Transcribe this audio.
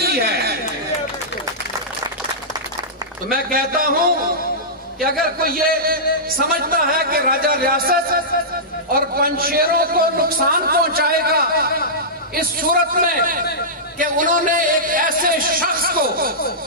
है। तो मैं कहता हूं कि अगर कोई ये समझता है कि राजा रियासत और पंजशेरों को नुकसान पहुंचाएगा इस सूरत में कि उन्होंने एक ऐसे शख्स को।